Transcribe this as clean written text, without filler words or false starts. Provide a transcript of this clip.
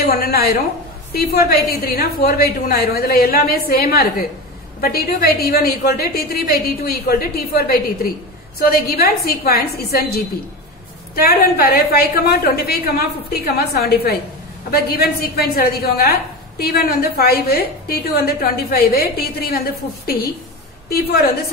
1 ஆயிரும். T4 by T3னா 4 by 2 ஆயிரும். இதுல எல்லாமே சேமா இருக்கு. இப்ப T2 by T1 equal to T3 by T2 equal to T4 by T3. So the given sequence is an GP. Third one பாரு, 5, 25, 50, 75. அப்ப given sequence எழுதிக்கோங்க. T1 வந்து 5, T2 வந்து 25, T3 வந்து 50, T4 வந்து.